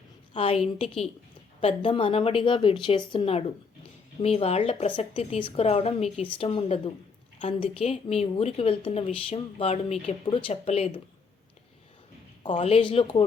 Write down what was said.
ఆ ఇంటికి పెద్ద మనవడిగా వీడు చేస్తున్నాడు. మీ వాళ్ళ ప్రసక్తి తీసుకురావడం మీకు ఇష్టం ఉండదు. అందుకే మీ ఊరికి వెళ్తున్న విషయం వాడు మీకెప్పుడూ చెప్పలేదు. కాలేజ్లో.